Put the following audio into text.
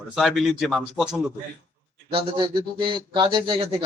So I believe যে মানুষ পছন্দ করবে। জানতে চাই যে তুমি কাজের জায়গা থেকে।